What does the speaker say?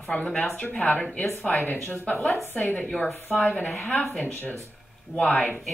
from the master pattern is 5 inches, but let's say that you're 5.5 inches wide.